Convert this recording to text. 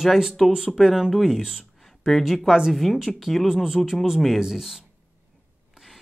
Já estou superando isso. Perdi quase 20 quilos nos últimos meses.